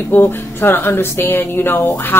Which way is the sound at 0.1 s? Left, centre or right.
Left.